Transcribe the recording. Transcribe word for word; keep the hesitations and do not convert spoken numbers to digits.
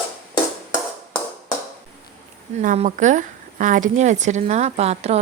നമുക്ക് അരിഞ്ഞു വെച്ചിരുന്ന പാത്രം.